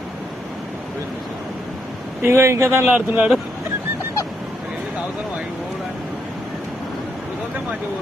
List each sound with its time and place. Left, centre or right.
2.2 s speech: right
2.9 s speech: right